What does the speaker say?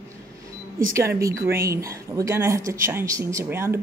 is going to be green. But we're going to have to change things around a